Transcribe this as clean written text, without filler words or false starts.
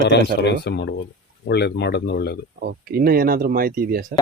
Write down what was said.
ಆರಾಮ್ ಮಾಡ್ಬೋದು, ಒಳ್ಳೇದು ಮಾಡೋದನ್ನ ಒಳ್ಳೇದು. ಓಕೆ, ಇನ್ನೂ ಏನಾದರೂ ಮಾಹಿತಿ ಇದೆಯಾ ಸರ್?